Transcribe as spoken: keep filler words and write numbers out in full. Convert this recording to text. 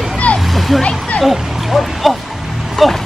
Oh, oh, oh.